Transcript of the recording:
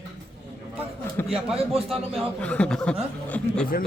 Ya, pake bos tano me ako. Ha?